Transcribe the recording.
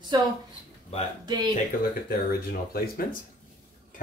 So, but take a look at their original placements.